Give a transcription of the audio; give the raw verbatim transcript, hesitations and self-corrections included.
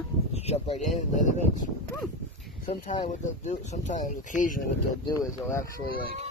Just jump right in and lay their eggs. Hmm. Sometimes what they'll do, sometimes occasionally what they'll do is they'll actually like.